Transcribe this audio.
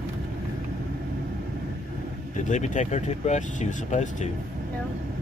Did Libby take her toothbrush? She was supposed to. No.